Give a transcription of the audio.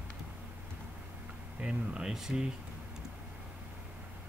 NIC.